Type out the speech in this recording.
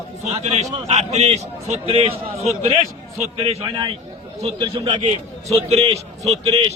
36, 38, 36, 36, 36 হয় নাই, 36 আগে 36, 36।